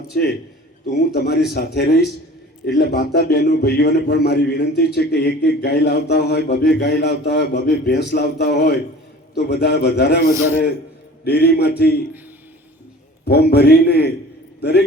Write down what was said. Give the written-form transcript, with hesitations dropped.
છે તો હું તમારી સાથે રહીશ. એટલે માતા બહેનો ભાઈઓને પણ મારી વિનંતી છે કે એક એક ગાય લાવતા હોય, બબે ગાય લાવતા હોય, બબે ભેંસ લાવતા હોય તો બધા વધારે વધારે ડેરીમાંથી ફોર્મ ભરીને દરેક.